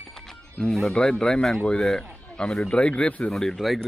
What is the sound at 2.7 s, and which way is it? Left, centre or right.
Speech, centre.